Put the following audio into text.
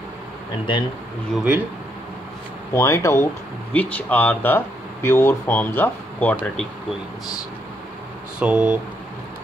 And then you will point out which are the pure forms of quadratic equations. So